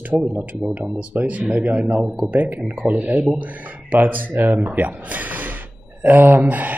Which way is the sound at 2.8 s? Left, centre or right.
Centre.